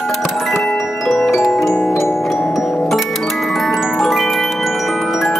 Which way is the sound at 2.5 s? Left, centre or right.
Centre.